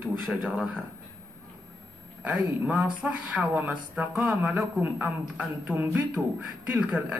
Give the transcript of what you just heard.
شجرها، أي ما صح وما استقام لكم أن تنبتوا تلك.